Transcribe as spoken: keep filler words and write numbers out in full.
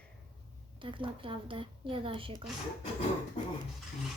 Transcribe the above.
Tak naprawdę nie da się go.